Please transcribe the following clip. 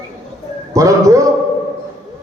परंतु.